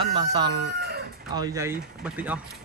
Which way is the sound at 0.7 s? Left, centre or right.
Right.